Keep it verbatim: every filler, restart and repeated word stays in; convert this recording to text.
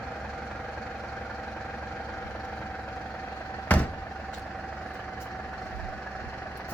(no speech)